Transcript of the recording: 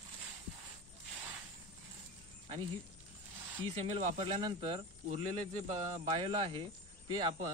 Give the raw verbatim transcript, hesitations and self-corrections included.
आणि ही तीस M L वापरल्यानंतर उरलेले जे बायोला आहे ते आपण.